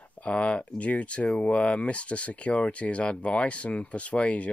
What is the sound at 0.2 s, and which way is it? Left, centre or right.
Speech, left.